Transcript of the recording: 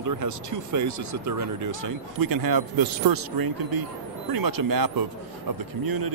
Has two phases that they're introducing. We can have this first screen can be pretty much a map of the community.